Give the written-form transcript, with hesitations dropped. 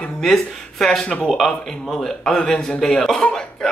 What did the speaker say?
This fashionable of a mullet other than Zendaya. Oh my